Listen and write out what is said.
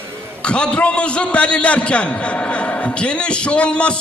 Kadromuzu belirlerken geniş olması.